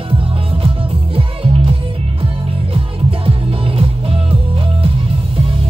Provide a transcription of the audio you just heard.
(no speech)